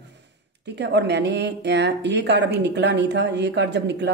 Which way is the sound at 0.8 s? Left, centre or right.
Right.